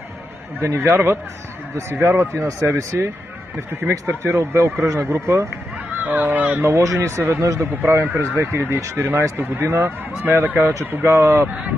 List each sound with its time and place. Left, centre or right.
0.6 s speech: right
4.1 s speech: right
6.0 s speech: right
6.6 s speech: right